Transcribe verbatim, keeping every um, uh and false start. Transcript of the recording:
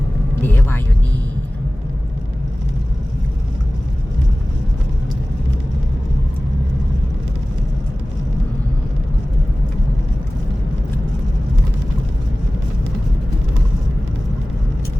D F Y อยู่นี่